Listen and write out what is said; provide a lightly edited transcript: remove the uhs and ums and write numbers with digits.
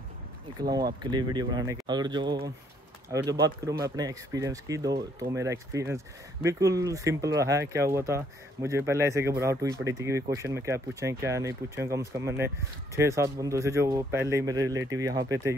निकला हूँ आपके लिए वीडियो बनाने के। अगर जो बात करूँ मैं अपने एक्सपीरियंस की, तो मेरा एक्सपीरियंस बिल्कुल सिंपल रहा है। क्या हुआ था, मुझे पहले ऐसे घबराहट हुई पड़ी थी कि क्वेश्चन में क्या पूछें क्या नहीं पूछें। कम से कम मैंने 6-7 बंदों से जो वो पहले ही मेरे रिलेटिव यहाँ पे थे।